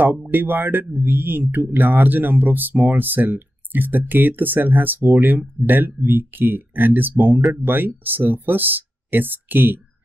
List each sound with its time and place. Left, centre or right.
0.3 s speech: right